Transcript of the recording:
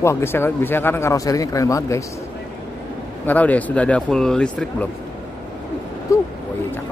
Wah, biasanya karena karoserinya keren banget guys. Nggak tahu deh sudah ada full listrik belum. Tuh, wah iya cakep.